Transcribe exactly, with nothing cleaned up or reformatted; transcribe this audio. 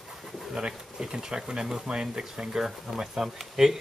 that I, it can track when I move my index finger or my thumb. It,